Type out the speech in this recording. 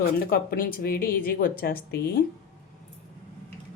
చూడండి, కప్పు నుంచి వీడి ఈజీగా వచ్చేస్తాయి.